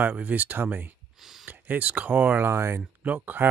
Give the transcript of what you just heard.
With his tummy. It's Coraline, not